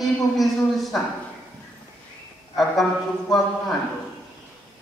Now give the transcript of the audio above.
Jibu vizuri sana, akamchukua kando.